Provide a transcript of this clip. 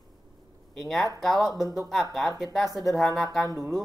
Ingat, kalau bentuk akar kita sederhanakan dulu.